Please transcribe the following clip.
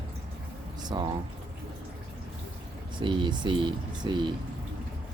2 4 4 4.